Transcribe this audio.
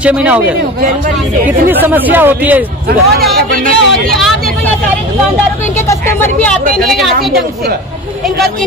6 महीना हो गया। कितनी समस्या होती है? बहुत होती है। आप देखो, यहाँ सारे दुकानदारों को, इनके कस्टमर भी आते नहीं है यहाँ से ढंग से। इनका।